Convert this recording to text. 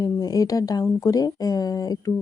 এটা ডাউন করে একটু।